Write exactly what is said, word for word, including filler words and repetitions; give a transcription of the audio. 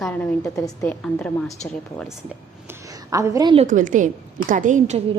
కారణం ఏంటో తెలిస్తే అందరం ఆశ్చర్యపోవలసిందే. ఆ వివరాల్లోకి వెళ్తే, ఇక అదే ఇంటర్వ్యూలో.